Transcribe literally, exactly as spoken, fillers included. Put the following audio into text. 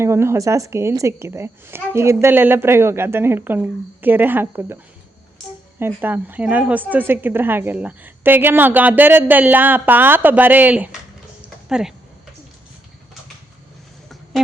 ಒಂದು ಹೊಸ ಸ್ಕೇಲ್ ಸಿಕ್ಕಿದೆ. ಈಗ ಇದ್ದಲ್ಲೆಲ್ಲ ಪ್ರಯೋಗ, ಅದನ್ನು ಹಿಡ್ಕೊಂಡು ಗೆರೆ ಹಾಕೋದು, ಆಯಿತಾ? ಏನಾದ್ರು ಹೊಸ್ತು ಸಿಕ್ಕಿದ್ರೆ ಹಾಗೆಲ್ಲ. ತೆಗೆ ಮಗ, ಅದರದ್ದೆಲ್ಲ ಪಾಪ ಬರೆ ಹೇಳಿ ಬರೆ.